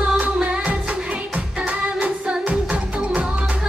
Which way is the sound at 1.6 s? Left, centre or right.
Right.